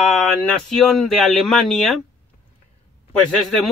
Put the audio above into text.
nación de Alemania, pues es de